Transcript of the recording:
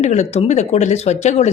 ತುಂಬಿದ ಕೂಡಲೇ ಸ್ವಚ್ಛಗೊಳಿಸಿ.